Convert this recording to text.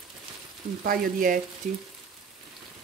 Un paio di etti.